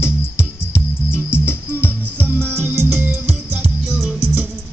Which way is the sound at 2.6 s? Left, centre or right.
Right.